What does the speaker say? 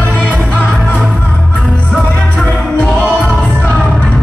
Zion train won't stop.